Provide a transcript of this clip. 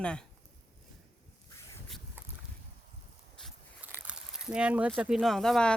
น่ะ แม่นเมิดจ้ะพี่น้องแต่ว่า